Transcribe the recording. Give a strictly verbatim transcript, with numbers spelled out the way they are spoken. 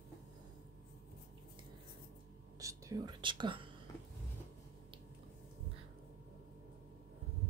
Четверочка.